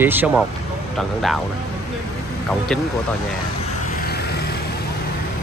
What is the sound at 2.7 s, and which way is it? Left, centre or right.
Speech, centre.